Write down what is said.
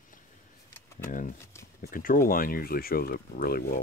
And the control line usually shows up really well.